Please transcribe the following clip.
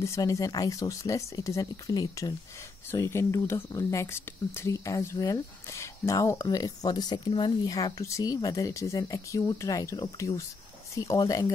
This one is an isosceles, it is an equilateral. So you can do the next three as well. Now for the second one, we have to see whether it is an acute, right or obtuse. See, all the angles.